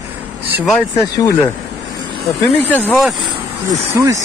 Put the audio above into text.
Schweizer Schule. Für mich das Wort Swiss.